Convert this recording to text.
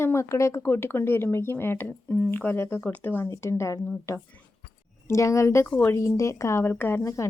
ഞാൻ മക്കളെയൊക്കെ കൂട്ടിക്കൊണ്ട് വരുമ്പോഴേക്കും ഏട്ടൻ കൊലയൊക്കെ കൊടുത്ത് വന്നിട്ടുണ്ടായിരുന്നു കേട്ടോ. ഞങ്ങളുടെ കോഴീന്റെ കാവൽക്കാരനെ.